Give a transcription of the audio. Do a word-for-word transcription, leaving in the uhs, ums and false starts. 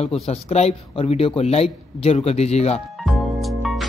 को सब्सक्राइब और वीडियो को लाइक जरूर कर दीजिएगा।